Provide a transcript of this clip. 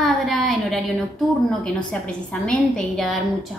En horario nocturno, que no sea precisamente ir a dar muchas